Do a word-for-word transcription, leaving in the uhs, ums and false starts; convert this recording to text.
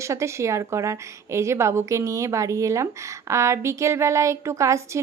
সাথে শেয়ার করার। এই যে বাবুকে নিয়ে বাড়ি এলাম। আর বিকেলবেলা একটু কাজ ছিল।